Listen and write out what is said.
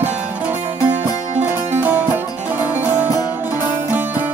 (no speech)